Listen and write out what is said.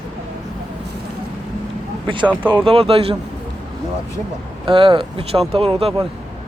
Bir çanta orada var dayıcım. Ne var, bir şey mi var? Bir çanta var orada var.